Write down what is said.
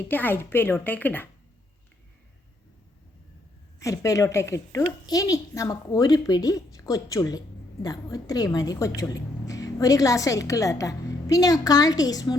അരിപ്പയിലോട്ടേക്ക് ഇടാം. അരിപ്പയിലോട്ടേക്ക് ഇട്ടു. ഇനി നമുക്ക് ഒരു പിടി കൊച്ചുള്ളി, ഇതാ ഇത്രയും മതി കൊച്ചുള്ളി. ഒരു ഗ്ലാസ് അരിക്കുള്ള കേട്ടോ. പിന്നെ 1/4 ടീസ്പൂൺ.